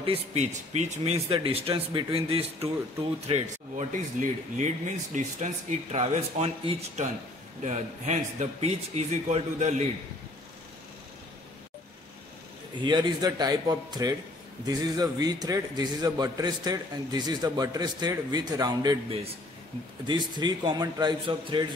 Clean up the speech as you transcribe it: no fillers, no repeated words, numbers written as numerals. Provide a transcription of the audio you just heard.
What is pitch? Pitch means the distance between these two threads. What is lead? Lead means distance it travels on each turn. Hence, the pitch is equal to the lead. Here is the type of thread. This is a V thread, this is a buttress thread, and this is the buttress thread with rounded base. These three common types of threads.